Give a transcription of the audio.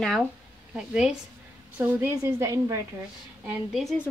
Now, like this. So this is the inverter, and this is